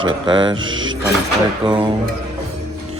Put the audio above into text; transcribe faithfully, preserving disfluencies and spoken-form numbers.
Też tamtego.